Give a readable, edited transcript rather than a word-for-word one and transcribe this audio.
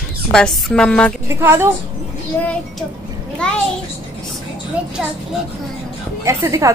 बस मम्मा दिखा दो, मैं चॉकलेट खा रहा हूँ। ऐसे दिखा।